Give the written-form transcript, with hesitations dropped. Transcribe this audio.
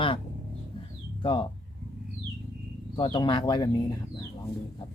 าก ก็ต้อง mark ไว้แบบนี้นะครับลองดูครับ